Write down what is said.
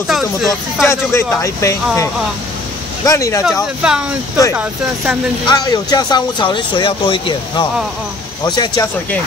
这么多，这样就可以打一杯。哦哦。那你呢？豆子放多少？这1/3。啊，有加珊瑚草，你水要多一点哦。哦哦。我现在加水给你。